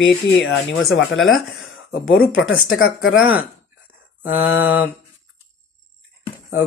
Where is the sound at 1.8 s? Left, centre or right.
Left.